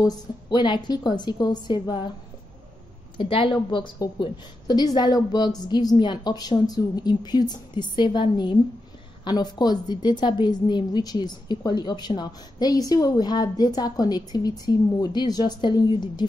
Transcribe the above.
When I click on SQL Server, a dialog box open. So this dialog box gives me an option to input the server name and of course the database name, which is equally optional. Then you see where we have data connectivity mode. This is just telling you the